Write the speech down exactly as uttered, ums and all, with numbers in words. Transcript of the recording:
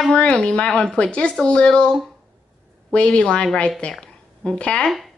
Room, you might want to put just a little wavy line right there, okay?